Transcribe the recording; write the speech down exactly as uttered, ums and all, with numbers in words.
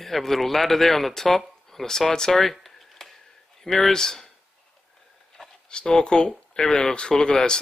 Have a little ladder there on the top, on the side, sorry. Mirrors, snorkel, everything looks cool. Look at those.